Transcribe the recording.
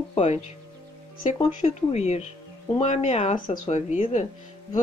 Preocupante. Se constituir uma ameaça à sua vida,